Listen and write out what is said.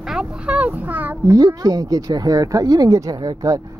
You can't get your hair cut. You didn't get your hair cut.